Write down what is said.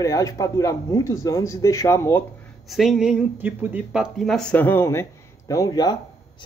Embreagem para durar muitos anos e deixar a moto sem nenhum tipo de patinação, né? Então já se